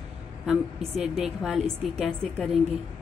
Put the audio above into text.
हम इसे देखभाल इसकी कैसे करेंगे।